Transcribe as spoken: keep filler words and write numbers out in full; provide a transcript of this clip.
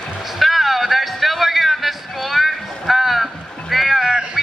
So they're still working on the score. Um, they are. We